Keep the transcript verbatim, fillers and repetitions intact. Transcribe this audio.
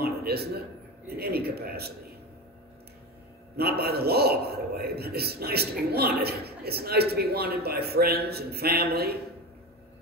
Wanted, isn't it? In any capacity. Not by the law, by the way, but it's nice to be wanted. It's nice to be wanted by friends and family.